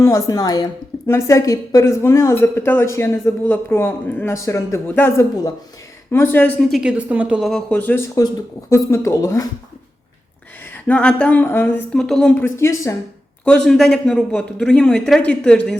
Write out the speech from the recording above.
Знає. На всякий перезвонила, запитала, чи я не забула про наше рандеву. Да, забула. Може, я ж не тільки до стоматолога ходжу, я ж ходжу до косметолога. Ну, а там зі стоматологом простіше. Кожен день як на роботу. Дорогі мої, третій тиждень.